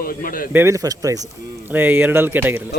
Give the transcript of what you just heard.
ಬೇಬಿಲಿ first prize, ಅಂದರೆ ಎರಡಲ್ಲಿ category.